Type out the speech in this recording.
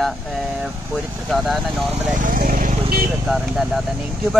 പൊരുത്ത് സാധാരണ നോർമലായിട്ട് പൊരുത്ത് വെക്കാറുണ്ട്. അല്ലാതെ തന്നെ.